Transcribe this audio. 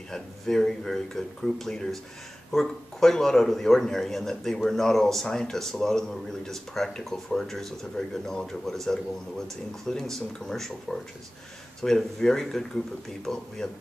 We had very, very good group leaders who were quite a lot out of the ordinary in that they were not all scientists. A lot of them were really just practical foragers with a very good knowledge of what is edible in the woods, including some commercial foragers. So we had a very good group of people. We had